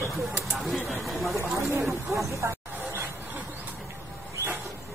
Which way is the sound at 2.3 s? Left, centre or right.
Right.